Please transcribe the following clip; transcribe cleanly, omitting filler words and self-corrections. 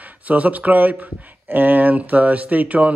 So subscribe and stay tuned.